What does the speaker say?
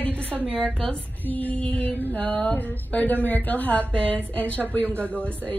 Dito sa Miracle Skin, no? Where the miracle happens, and siya po yung gagawa sa